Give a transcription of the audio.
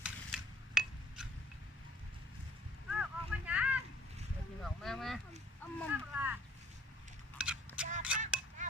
พี่น้องมามา